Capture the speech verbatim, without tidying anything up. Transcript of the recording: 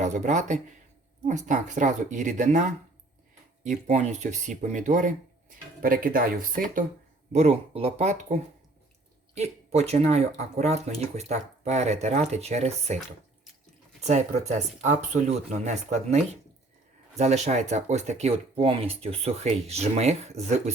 Зразу брати. Ось так, зразу і рідина, і повністю всі помідори. Перекидаю в сито, беру лопатку і починаю акуратно їх ось так перетирати через сито. Цей процес абсолютно нескладний. Залишається ось такий от повністю сухий жмих з.